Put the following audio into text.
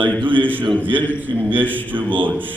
Znajduje się w wielkim mieście Łódź.